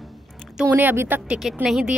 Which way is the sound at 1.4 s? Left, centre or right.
Centre.